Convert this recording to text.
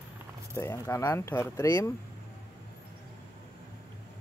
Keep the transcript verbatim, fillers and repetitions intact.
Untuk yang kanan door trim.